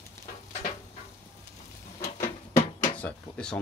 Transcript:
So put this on.